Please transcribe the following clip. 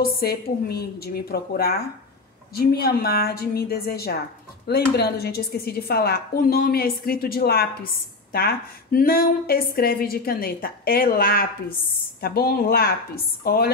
Você por mim, de me procurar, de me amar, de me desejar. Lembrando, gente, eu esqueci de falar, o nome é escrito de lápis, tá? Não escreve de caneta, é lápis, tá bom? Lápis. Olha.